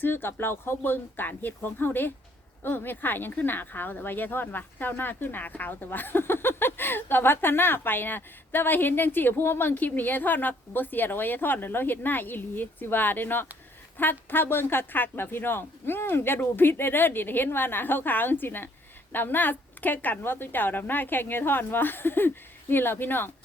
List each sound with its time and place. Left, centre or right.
0.0 s speech: left